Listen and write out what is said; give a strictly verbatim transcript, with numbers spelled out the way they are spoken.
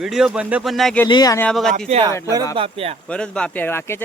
Video बंद पण नाही केली आणि हा बघा तिसरा भेटला बाप्या, परत बाप. बाप्या. परत बाप्या राख्याच्या.